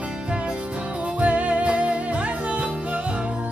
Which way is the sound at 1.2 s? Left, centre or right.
Right.